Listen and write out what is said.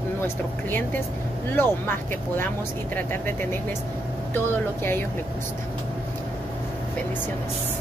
Nuestros clientes lo más que podamos y tratar de tenerles todo lo que a ellos les gusta. Bendiciones.